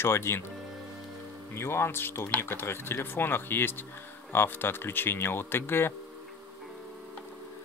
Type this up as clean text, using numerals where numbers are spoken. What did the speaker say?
Еще один нюанс, что в некоторых телефонах есть автоотключение ОТГ.